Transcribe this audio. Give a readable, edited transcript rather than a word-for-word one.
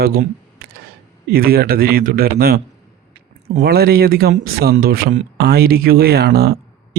ഇത് കേട്ടതിനെ തുടർന്ന് വളരെയധികം സന്തോഷം ആയിരിക്കുകയാണ്.